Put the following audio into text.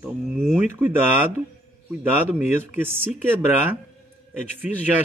Então, muito cuidado, cuidado mesmo, porque se quebrar, é difícil de